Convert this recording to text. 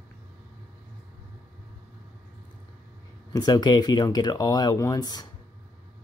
It's okay if you don't get it all at once.